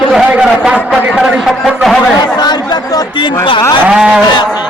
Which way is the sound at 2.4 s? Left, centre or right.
Left.